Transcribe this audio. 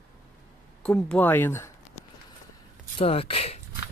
Комбайн. Так.